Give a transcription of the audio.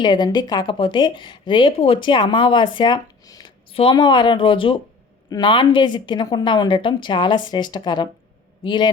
లేదండి. కాకపోతే రేపు వచ్చే అమావాస్య సోమవారం రోజు నాన్ వెజ్ తినకుండా ఉండటం చాలా శ్రేష్టకరం. వీలైన.